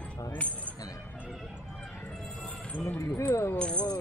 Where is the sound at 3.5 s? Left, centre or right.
Centre.